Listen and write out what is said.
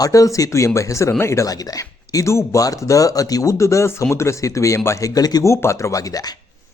ಅಟಲ್ ಸೇತು ಎಂಬ ಹೆಸರನ್ನು ಇಡಲಾಗಿದೆ. ಇದು ಭಾರತದ ಅತಿ ಉದ್ದದ ಸಮುದ್ರ ಸೇತುವೆ ಎಂಬ ಹೆಗ್ಗಳಿಕೆಗೂ ಪಾತ್ರವಾಗಿದೆ.